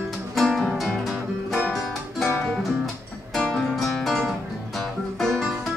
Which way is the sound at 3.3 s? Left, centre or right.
Centre.